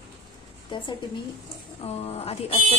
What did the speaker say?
त्यासाठी मी आधी अस्तर.